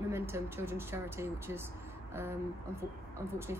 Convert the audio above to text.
Momentum Children's Charity, which is unfortunately.